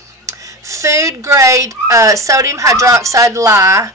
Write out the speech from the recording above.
Food grade sodium hydroxide lye.